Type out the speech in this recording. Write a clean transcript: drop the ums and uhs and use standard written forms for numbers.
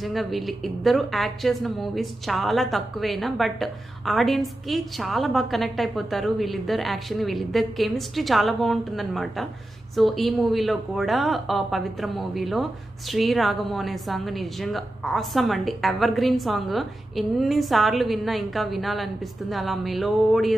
నిజంగా వీళ్ళు ఇద్దరు యాక్ట్ చేసిన మూవీస్ చాలా తక్కువైనా బట్ ఆడియన్స్కి చాలా బాగా కనెక్ట్ అయిపోతారు. వీళ్ళిద్దరు యాక్షన్, వీళ్ళిద్దరు కెమిస్ట్రీ చాలా బాగుంటుందన్నమాట. సో ఈ మూవీలో కూడా పవిత్ర మూవీలో శ్రీరాగము అనే సాంగ్ నిజంగా ఆసమ్ అండి. Ever green song, ఎన్నిసార్లు విన్నా ఇంకా వినాలనిపిస్తుంది. అలా మెలోడియస్.